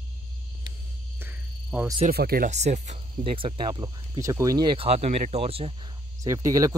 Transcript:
और सिर्फ अकेला, सिर्फ देख सकते हैं आप लोग, पीछे कोई नहीं है। एक हाथ में मेरे टॉर्च है सेफ्टी के लिए।